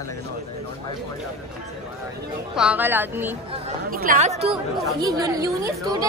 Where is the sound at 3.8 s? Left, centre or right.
Right.